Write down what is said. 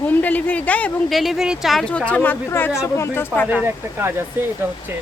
Home delivery দেয় এবং delivery charge হচ্ছে মাত্র 150 টাকা। একটা কাজ আছে, এটা হচ্ছে।